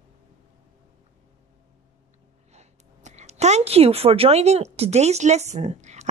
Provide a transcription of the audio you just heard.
Thank you for joining today's lesson.